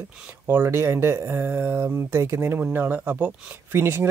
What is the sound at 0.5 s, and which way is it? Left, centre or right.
Speech, right.